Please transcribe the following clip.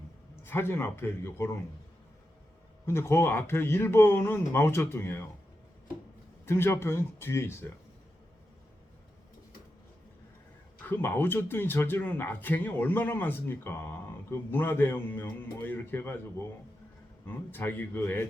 사진 앞에 이렇게 걸어놓은. 근데 그 앞에 1번은 마오쩌둥이에요. 등샤오평이 뒤에 있어요. 그 마오쩌둥이 저지른 악행이 얼마나 많습니까? 그 문화대혁명 뭐 이렇게 해가지고 자기 그 애.